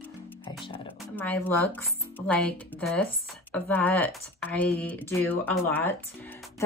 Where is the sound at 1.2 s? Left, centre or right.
Centre.